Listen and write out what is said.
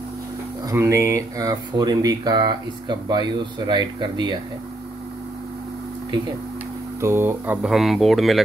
हमने 4 MB का इसका बायोस राइट कर दिया है, ठीक है। तो अब हम बोर्ड में।